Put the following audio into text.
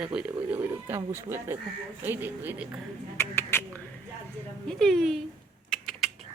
দেখো, ওই দেখো, ওই দেখো, ওই দেখো, কেমন বসে দেখো, ওই দেখো, ওই দেখো, এই।